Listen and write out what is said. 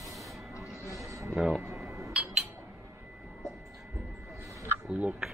Now, look.